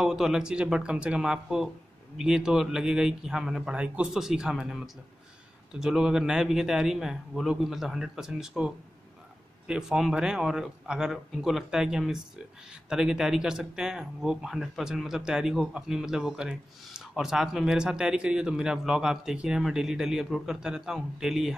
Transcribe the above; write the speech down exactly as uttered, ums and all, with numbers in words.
वो तो अलग चीज़ है, बट कम से कम आपको ये तो लगेगा ही कि हाँ मैंने पढ़ाई कुछ तो सीखा मैंने मतलब। तो जो लोग अगर नए भी हैं तैयारी में, वो लोग भी मतलब हंड्रेड परसेंट इसको फॉर्म भरें, और अगर उनको लगता है कि हम इस तरह की तैयारी कर सकते हैं, वो हंड्रेड परसेंट मतलब तैयारी को अपनी मतलब वो करें। और साथ में मेरे साथ तैयारी करिए तो मेरा व्लॉग आप देख ही रहे हैं, मैं daily daily upload करता रहता हूँ डेली।